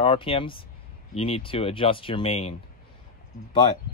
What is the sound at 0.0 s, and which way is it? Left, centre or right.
A man's voice, centre.